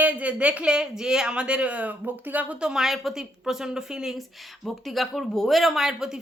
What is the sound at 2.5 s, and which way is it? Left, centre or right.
Speech, centre.